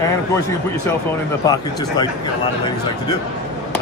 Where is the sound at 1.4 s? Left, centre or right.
Centre.